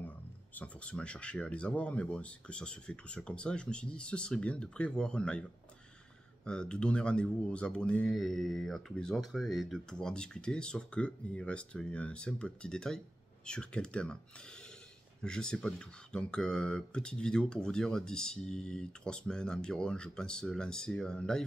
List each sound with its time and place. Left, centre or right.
0.6 s speech: centre
6.4 s speech: centre
15.2 s speech: centre